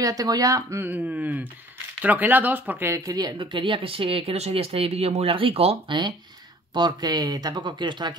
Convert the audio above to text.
Ya tengo ya troquelados porque quería que no sería este vídeo muy larguico, ¿eh? Porque tampoco quiero estar aquí.